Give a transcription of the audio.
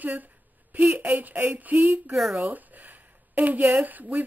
Phat Girlz. And yes, we